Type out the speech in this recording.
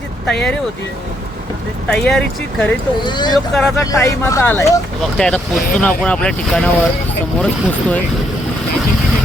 तयारी होती, ते तयारीची खरी तो उपयोग करायचा टाइम आता आलाय. बघताय, आता पोचतो ना आपण आपल्या ठिकाणावर, समोरच पोचतोय.